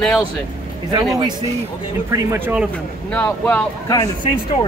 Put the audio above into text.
Nails it. Is that what we see in pretty much all of them? No, well, kind of same story.